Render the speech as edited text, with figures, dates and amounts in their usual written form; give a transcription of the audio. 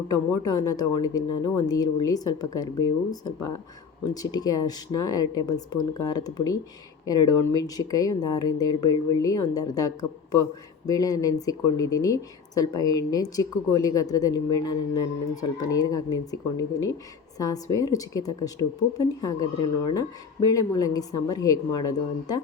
ಟೊಮೊಟೊನ ತೊಗೊಂಡಿದ್ದೀನಿ ನಾನು, ಒಂದು ಈರುಳ್ಳಿ, ಸ್ವಲ್ಪ ಕರಿಬೇವು, ಸ್ವಲ್ಪ ಒಂದು ಚಿಟಿಕೆ ಅರಿಶಿನ, 2 ಟೇಬಲ್ ಸ್ಪೂನ್ ಖಾರದ ಪುಡಿ, 2 ಒಣಮೆಣ್ಸಿನ್ಕಾಯಿ, ಒಂದು 6ರಿಂದ 7 ಬೆಳ್ಳುಳ್ಳಿ, ಒಂದು ಅರ್ಧ ಕಪ್ ಬೇಳೆ ನೆನೆಸಿಕೊಂಡಿದ್ದೀನಿ, ಸ್ವಲ್ಪ ಎಣ್ಣೆ, ಚಿಕ್ಕ ಗೋಲಿ ಗಾತ್ರದ ನಿಂಬೆಹಣ್ಣನ್ನು ನಾನು ಸ್ವಲ್ಪ ನೀರಿಗೆ ಹಾಕಿ ನೆನೆಸಿಕೊಂಡಿದ್ದೀನಿ, ಸಾಸಿವೆ, ರುಚಿಗೆ ತಕ್ಕಷ್ಟು ಉಪ್ಪು. ಬನ್ನಿ ಹಾಗಾದರೆ ನೋಡೋಣ ಬೇಳೆ ಮೂಲಂಗಿ ಸಾಂಬಾರು ಹೇಗೆ ಮಾಡೋದು ಅಂತ.